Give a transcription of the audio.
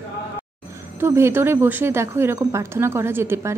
তো ভেতরে বসে দেখো এরকম প্রার্থনা করা যেতে পারে।